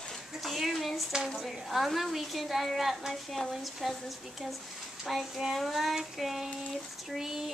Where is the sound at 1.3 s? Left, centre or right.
Centre.